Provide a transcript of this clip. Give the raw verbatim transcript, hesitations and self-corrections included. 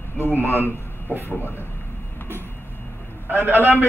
No man of Romania. And allow me.